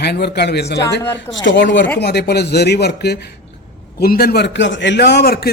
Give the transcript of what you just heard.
Hand വർക്കാണ് വരുന്നത്. Stone വർക്കും അതേപോലെ Jerry work, Kundan work, എല്ലാ വർക്ക്.